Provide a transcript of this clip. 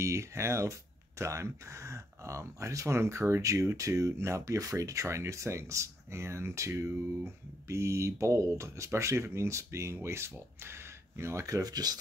We have time. I just want to encourage you to not be afraid to try new things and to be bold, especially if it means being wasteful. You know, I could have just